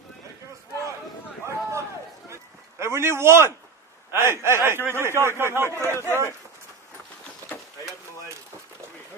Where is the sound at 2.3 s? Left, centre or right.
Right.